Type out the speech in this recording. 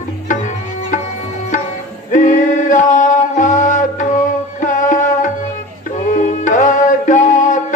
विरह दुख उपजात।